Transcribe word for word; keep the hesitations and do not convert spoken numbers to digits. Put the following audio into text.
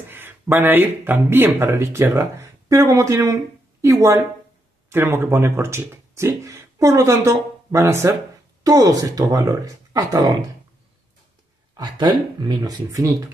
Van a ir también para la izquierda, pero como tiene un igual, tenemos que poner corchete, ¿sí? Por lo tanto, van a ser todos estos valores. ¿Hasta dónde? Hasta el menos infinito.